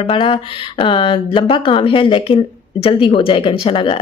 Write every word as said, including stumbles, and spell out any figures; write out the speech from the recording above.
बड़ा लंबा काम है, लेकिन जल्दी हो जाएगा इंशाल्लाह।